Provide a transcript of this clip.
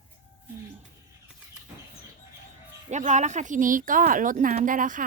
เรียบร้อยแล้วค่ะทีนี้ก็รดน้ำได้แล้วค่ะ